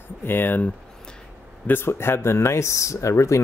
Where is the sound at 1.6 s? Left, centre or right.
Left.